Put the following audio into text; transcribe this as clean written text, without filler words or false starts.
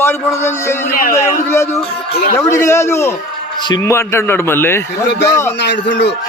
వాడుకున్నది ఎవరికి లేదు, ఎవరికి లేదు. సిమ్ అంటున్నాడు మళ్ళీ. అడుగుతుండు.